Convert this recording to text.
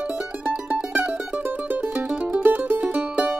(no speech)